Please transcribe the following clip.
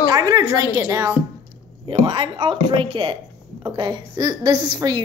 I'm gonna drink it now. You know what? I'll drink it. Okay, this is for you.